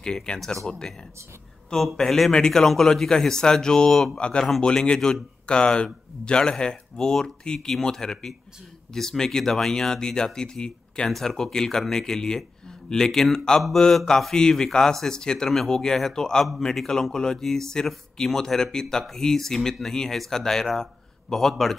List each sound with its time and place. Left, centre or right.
0.0 s speech: centre
2.0 s speech: centre
4.1 s speech: left; by 21.7 s centre